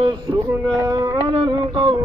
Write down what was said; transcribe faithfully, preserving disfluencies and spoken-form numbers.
انصرنا على القوم.